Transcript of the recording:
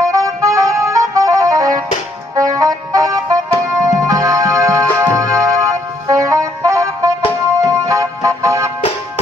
(no speech)